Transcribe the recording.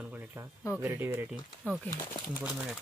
అనుకోండి ఇట్లా variety variety. ఇంకోటి మేడం.